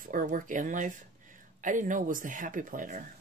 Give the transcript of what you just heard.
Or work and life. I didn't know it was the Happy Planner.